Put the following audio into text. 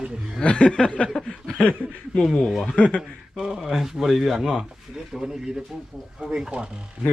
หมู่หมู่บ่ โอ้ยบ่ได้เรื่องเนาะ ทีนี้ตัวนี้ดีเด้อผู้เวงขอดเนาะ